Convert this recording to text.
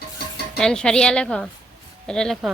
এখন সরিয়া লেখো, এটা লেখো।